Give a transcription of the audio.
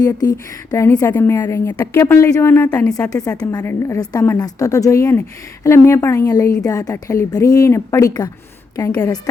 હતી. તો એની સાથે મેં અહીંયા તકિયા પણ લઈ જવાના હતા અને સાથે સાથે મારે રસ્તામાં નાસ્તો તો જોઈએ ને, એટલે મેં પણ અહીંયા લઈ લીધા હતા ઠેલી ભરીને પડીકા, કારણ કે રસ્તા.